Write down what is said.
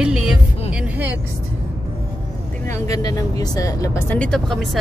We live in Höchst. Tingnan, ang ganda ng view sa labas. Nandito pa kami sa